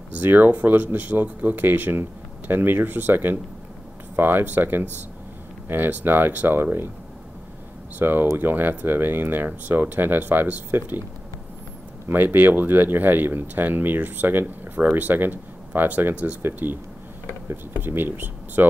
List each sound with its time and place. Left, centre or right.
0.1 s speech: right
8.0 s speech: right
12.1 s speech: right
17.7 s speech: right